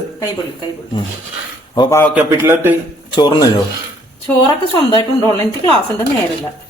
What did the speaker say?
കൈപൊള്ളി കൈപൊള്ളി. അപ്പൊ പാവയ്ക്കപ്പിട്ടിലിട്ട് ചോറിനോ? ചോറൊക്കെ സ്വന്തമായിട്ടുണ്ടോളൂ, എനിക്ക് ക്ലാസ്സിന്റെ നേരമില്ല.